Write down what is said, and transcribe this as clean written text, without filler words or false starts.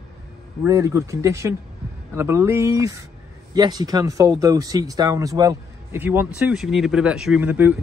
Really good condition. And I believe, yes, you can fold those seats down as well if you want to. So if you need a bit of extra room in the boot.